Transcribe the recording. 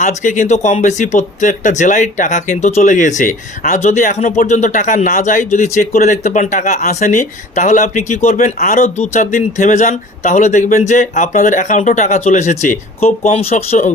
আজকে কিন্তু কম বেশি প্রত্যেকটা জেলায় টাকা কিন্তু চলে গিয়েছে। আর যদি এখনও পর্যন্ত টাকা না যায়, যদি চেক করে দেখতে পান টাকা আসেনি, তাহলে আপনি কি করবেন, আরও 2-4 দিন থেমে যান, তাহলে দেখবেন যে আপনাদের অ্যাকাউন্টেও টাকা চলে এসেছে। খুব কম।